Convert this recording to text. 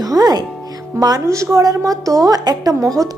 হয় মানুষ গড়ার মতো একটা মহৎ।